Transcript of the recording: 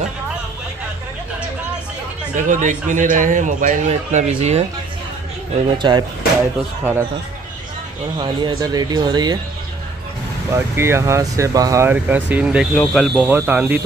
देखो देख भी नहीं रहे हैं, मोबाइल में इतना बिजी है। और मैं चाय टोस्ट खा रहा था और हानिया इधर रेडी हो रही है। बाकी यहाँ से बाहर का सीन देख लो, कल बहुत आंधी।